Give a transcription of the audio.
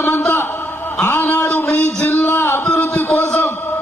ఆనాడు మీ జిల్లా అభివృద్ధి కోసం.